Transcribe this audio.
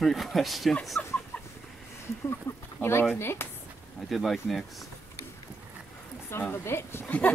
Three questions. You liked Nick's? I did like Nick's. Son of a bitch.